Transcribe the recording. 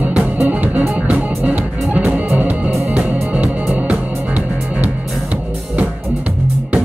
(no speech)